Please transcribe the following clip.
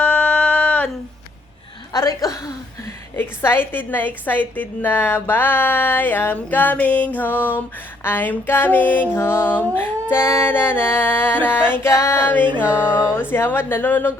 Aray ko. Excited na excited na. Bye! I'm coming home. I'm coming home. Ta-na-na, I'm coming home. Si Hamad nalulungkot.